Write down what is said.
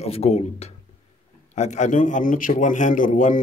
of gold. I'm not sure one hand or one.